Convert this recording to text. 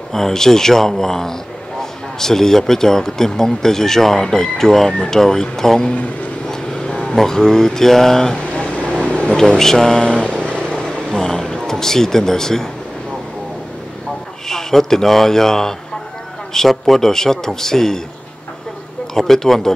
Dây do và xử lý bây giờ cái tiền mong tê dây do đợi chùa mà trâu hít thông mà hư thia mà trâu xa mà thông si tên đời xứ. Số tiền nó ya sắp bữa đầu sắp thông si họ biết tuần.